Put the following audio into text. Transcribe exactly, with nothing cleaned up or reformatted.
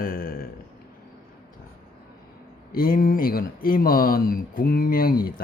임, 이거는 임은 국명이다.